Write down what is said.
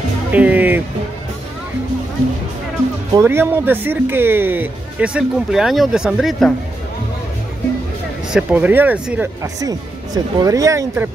Podríamos decir que es el cumpleaños de Sandrita. Se podría decir así, se podría interpretar.